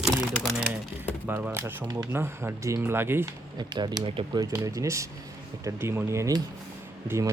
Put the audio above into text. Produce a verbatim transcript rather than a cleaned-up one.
এই দোকানে বারবার আসা সম্ভব না। আর ডিম লাগেই, একটা ডিম একটা প্রয়োজনীয় জিনিস, একটা ডিমও নিয়ে নিই। ডিমও।